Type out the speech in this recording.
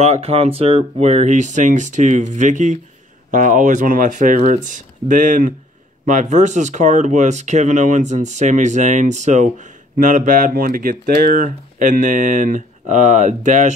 Rock concert where he sings to Vicky. Always one of my favorites. Then my versus card was Kevin Owens and Sami Zayn, so not a bad one to get there. And then Dash.